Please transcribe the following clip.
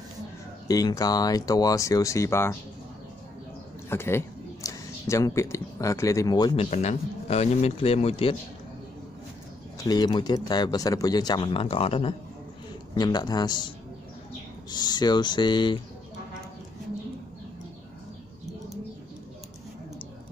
应该多休息吧。 OK អញ្ចឹងពាក្យឃ្លាទី1មានប៉ុណ្ណឹងខ្ញុំមានឃ្លាមួយទៀតតែបើសិនជាពួកយើងចាំមិនបានក៏អត់ដែរណាខ្ញុំដាក់ថា休息。